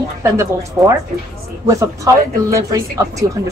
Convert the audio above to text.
Thunderbolt 4 with a power delivery of 200.